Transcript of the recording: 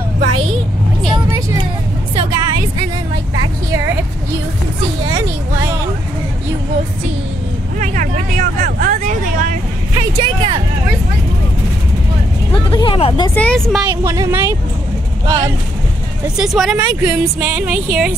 Right? Okay. Celebration. So guys, and then like back here, if you can see anyone, you will see. Oh my God, where'd they all go? Oh, there they are. Hey, Jacob. Where's Look at the camera. This is one of my groomsmen right here.